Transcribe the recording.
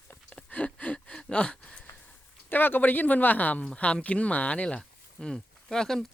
เนาะ แต่ว่าก็บ่ได้ยินเพิ่นว่าห้ามกินหมานี่ล่ะ แต่ว่าเพิ่น